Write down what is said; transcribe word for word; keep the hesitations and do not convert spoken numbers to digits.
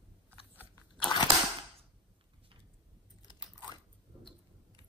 (no speech)